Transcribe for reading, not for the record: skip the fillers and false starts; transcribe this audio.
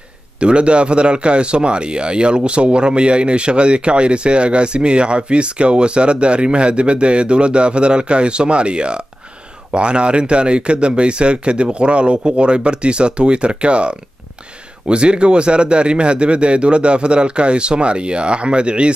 Dowladda federaalka ee Soomaaliya ayaa lagu soo waramayaa inay shaqadii ka ceyrisay agaasimihii xafiiska wasaaradda arrimaha dibadda ee dowladda federaalka ee Soomaaliya, waxaana arrintan ay ka dambeysay kadib qoraal uu ku qoray bartiisa Twitter-ka. Wasiirka wasaaradda arrimaha dibadda ee dowladda federaalka ee Soomaaliya, Axmed Ciise.